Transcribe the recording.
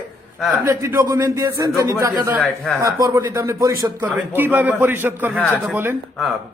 হ্যাঁ। আপনি একটি ডকুমেন্ট দিয়েছেন যে Document দিয়েছি, টাকাটা right, হ্যাঁ। পরবর্তীতে আপনি পরিশোধ করবেন। কিভাবে পরিশোধ করবেন সেটা বলেন। হ্যাঁ।